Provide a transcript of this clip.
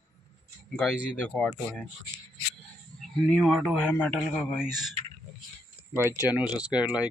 Guys ये देखो auto है, न्यू ऑटो है मेटल का। गाइस भाई channel subscribe like.